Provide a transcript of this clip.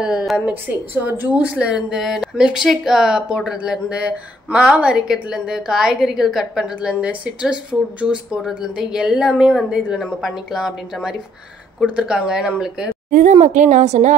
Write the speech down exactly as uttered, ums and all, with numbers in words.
Mixie. So ஜூஸ்லேருந்து, milk shake போடுறதுலேருந்து, மாவு அரைக்கிறதுலேருந்து, காய்கறிகள் cut பண்ணுறதுலேருந்து, citrus fruit juice போடுறதுலேருந்து எல்லாமே வந்து இதில் நம்ம பண்ணிக்கலாம் அப்படின்ற மாதிரி கொடுத்துருக்காங்க நம்மளுக்கு. இதுதான் மக்களே நான் சொன்ன.